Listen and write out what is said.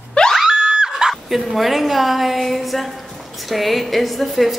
Good morning, guys. Today is the 5th.